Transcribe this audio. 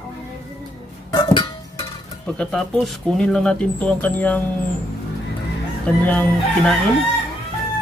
Pagkatapos, kunin lang natin to ang kanyang kinain.